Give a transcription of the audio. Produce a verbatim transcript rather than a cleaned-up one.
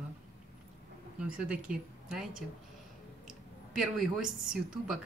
Но все-таки, знаете, первый гость с Ютуба.